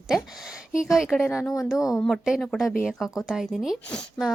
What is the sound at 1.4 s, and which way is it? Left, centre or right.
Speech, left.